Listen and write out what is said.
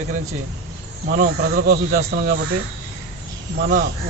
స్వీకరించి మనం ప్రజల కోసం చేస్తున్నాం కాబట్టి మన.